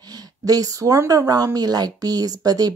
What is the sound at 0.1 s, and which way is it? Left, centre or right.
Speech, right.